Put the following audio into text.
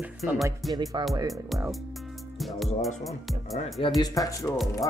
From like really far away, really wow. That was the last one. Yep. All right. Yeah, these packs go a lot.